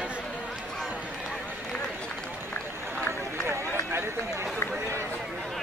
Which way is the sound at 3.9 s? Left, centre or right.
Right.